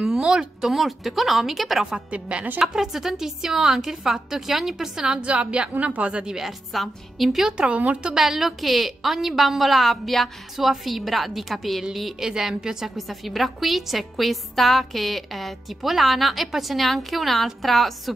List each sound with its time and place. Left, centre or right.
0.0 s a sound: centre
0.6 s a woman's voice: centre
2.1 s a woman's voice: right
2.7 s a woman's voice: centre
5.0 s a woman's voice: right
6.2 s a woman's voice: centre
6.7 s a woman's voice: centre
7.5 s a woman's voice: right
8.2 s a woman's voice: centre
12.9 s a woman's voice: centre